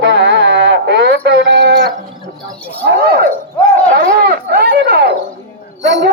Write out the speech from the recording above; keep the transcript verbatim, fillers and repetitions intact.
ओ.